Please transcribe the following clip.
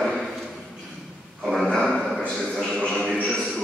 Komendanta Państwowej Straży Pożarnej w Brzesku.